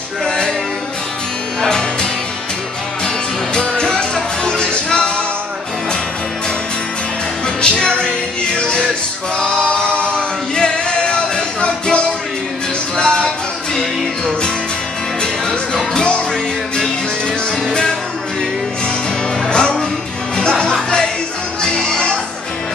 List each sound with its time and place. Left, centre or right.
1.6 s music: centre
3.5 s music: centre
7.4 s music: left
19.5 s music: left